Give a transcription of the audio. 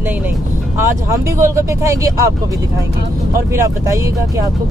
नहीं नहीं, आज हम भी गोलगप्पे खाएंगे, आपको भी दिखाएंगे और फिर आप बताइएगा कि आपको।